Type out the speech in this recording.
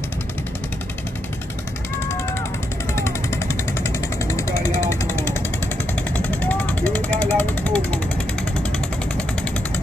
Duda.